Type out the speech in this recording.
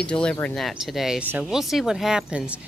Delivering that today, so we'll see what happens.